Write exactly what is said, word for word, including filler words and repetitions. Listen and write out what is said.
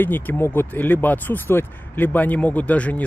Наследники могут либо отсутствовать, либо они могут даже не